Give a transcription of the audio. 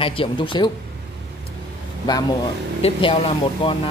2 triệu một chút xíu. Và tiếp theo là một con.